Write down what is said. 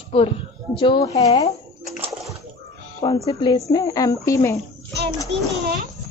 पुर जो है कौन से प्लेस में? एमपी में। एमपी में है।